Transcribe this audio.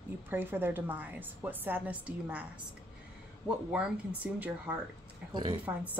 You pray for their demise. What sadness do you mask? What worm consumed your heart? I hope you find